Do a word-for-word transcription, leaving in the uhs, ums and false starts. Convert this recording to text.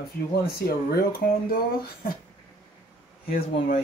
If you want to see a real corn dog, here's one right.